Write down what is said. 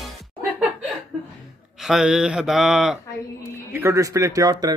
Hei, Hedda. Hei. Skal du spille teater?